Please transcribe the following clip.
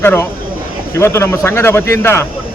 ಇವತ್ತು ನಮ್ಮ ಸಂಘದ ವತಿಯಿಂದ.